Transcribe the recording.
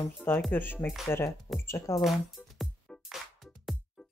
Görüşmek üzere. Hoşça kalın.